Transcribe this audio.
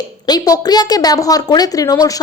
এই প্রক্রিয়াকে ব্যবহার করে তৃণমূল।